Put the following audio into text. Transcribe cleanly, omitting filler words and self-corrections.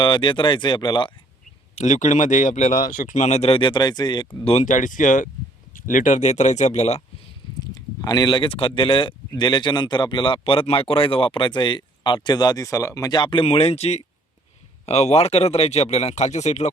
देत राहायचं आहे आपल्याला. लिक्विडमध्ये आपल्याला सूक्ष्म द्रव्य देत राहायचं आहे, 1-2 ते 2.5 लिटर देत राहायचं आहे आपल्याला. आणि लगेच खत दिल्याच्या नंतर आपल्याला परत मायक्रोरायझा वापरायचा आहे 8 ते 10 दिवसाला. म्हणजे आपल्या मुळ्यांची वाढ करत राहायची आपल्याला. खालच्या साईडला.